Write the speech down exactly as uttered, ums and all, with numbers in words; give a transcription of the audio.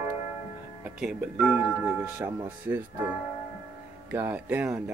I can't believe this nigga shot my sister. God damn.